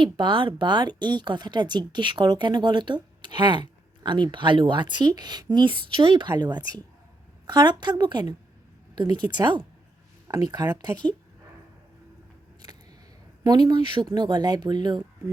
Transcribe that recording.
বারবার এই কথাটা জিজ্ঞেস করো কেন বলো তো? হ্যাঁ, আমি ভালো আছি, নিশ্চয়ই ভালো আছি। খারাপ থাকবো কেন? তুমি কি চাও আমি খারাপ থাকি? মণিময় শুকনো গলায় বলল,